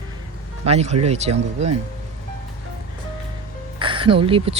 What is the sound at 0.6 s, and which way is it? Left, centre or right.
Speech, right.